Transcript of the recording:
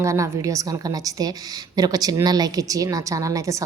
నా వీడియోస్ కనుక నచ్చితే మీరు ఒక చిన్న లైక్ ఇచ్చి నా ఛానల్ని అయితే.